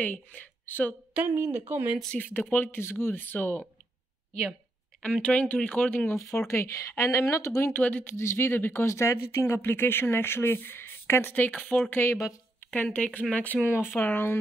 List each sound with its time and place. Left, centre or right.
0.0 s speech: left
1.3 s speech: right
2.1 s speech: left
5.0 s speech: left
6.1 s speech: left
7.7 s speech: left
8.2 s speech: left
8.8 s speech: left
12.7 s speech: left
13.9 s speech: left